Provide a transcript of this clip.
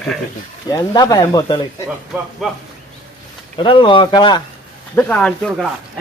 എന്താ പയമ്പൊത്തള്? എടാ നോക്കടാ, ഇത് കാണിച്ചു കൊടുക്കടാ.